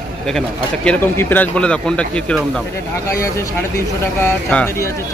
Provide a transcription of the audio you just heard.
দেখে নাও। আচ্ছা, কিরকম কি প্রাইস বলে দাও, কোনটা কি কিরকম দাম? এটা ঢাকাই আছে 350 টাকা, চান্দেরি আছে।